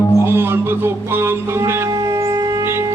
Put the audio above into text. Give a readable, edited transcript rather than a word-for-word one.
พรประสบความสำเร็จ